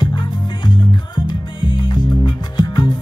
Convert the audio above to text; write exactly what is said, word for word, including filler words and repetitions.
I feel it coming, babe.